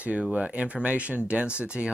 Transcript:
to information density.